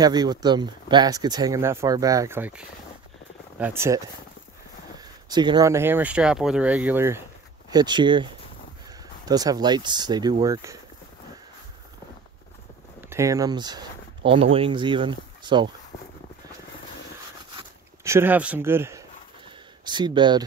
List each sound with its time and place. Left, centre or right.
0.0 s speech: centre
13.1 s speech: centre
17.6 s a sound: centre
19.8 s speech: centre